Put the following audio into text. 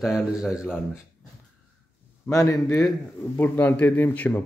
Dəyərli izləyicilərimiz. Mən indi buradan dediyim kimi.